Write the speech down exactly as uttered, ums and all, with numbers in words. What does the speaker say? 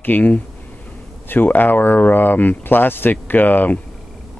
To our um, plastic uh,